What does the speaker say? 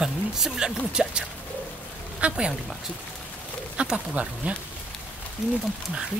Ini 90 derajat. Apa yang dimaksud? Apa pengaruhnya? Ini mempengaruhi.